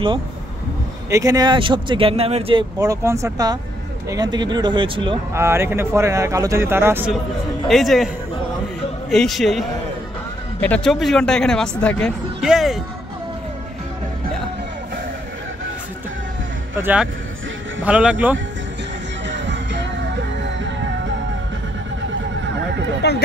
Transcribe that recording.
এখানে সবচেয়ে গ্যাংনামের যে বড় কনসার্টটা এখান থেকে ভিডিওটা হয়েছিল। আর এখানে ফরেনার কালো চাচি তারা আসছিল। এই যে এই সেই, এটা 24 ঘন্টা এখানে বাঁচতে থাকে। তো যাক, ভালো লাগলো।